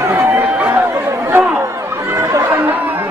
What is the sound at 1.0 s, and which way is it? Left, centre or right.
Chatter, right.